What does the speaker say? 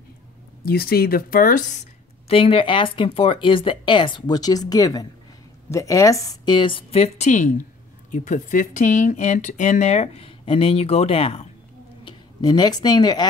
You see, the first thing they're asking for is the S, which is given. The S is 15. You put 15 in there, and then you go down. The next thing they're